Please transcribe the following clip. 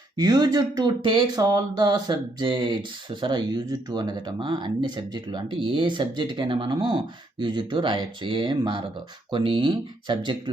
Used to takes all the subjects. చూసారా, used to అనేదటమ్మా అన్ని సబ్జెక్టులు, అంటే ఏ సబ్జెక్టుకైనా మనము యూజ్డ్ టు రాయొచ్చు, ఏం మారదు. కొన్ని సబ్జెక్టులు.